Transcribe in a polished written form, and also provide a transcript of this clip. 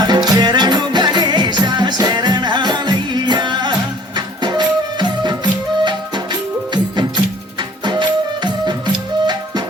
శరణు గణేశ శరణాలయ్యా.